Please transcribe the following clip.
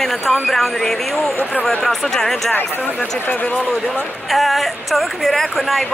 Na Thom Browne reviju, upravo je prošla Janet Jackson, znači to je bilo ludilo. Čovek mi je rekao najbolje.